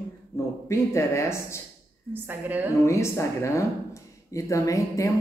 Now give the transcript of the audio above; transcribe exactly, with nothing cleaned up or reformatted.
no Pinterest, no Instagram, no Instagram e também temos